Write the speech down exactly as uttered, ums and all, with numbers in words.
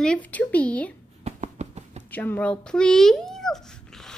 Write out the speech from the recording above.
Live to be, drum roll please.